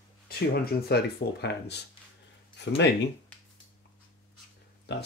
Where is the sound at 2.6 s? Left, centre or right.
Left.